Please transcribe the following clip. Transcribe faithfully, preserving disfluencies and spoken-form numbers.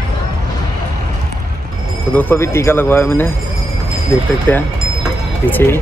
तो दोस्तों अभी टीका लगवाया मैंने, देख सकते हैं पीछे ही।